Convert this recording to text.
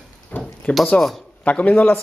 ¿Qué pasó? ¿Está comiendo la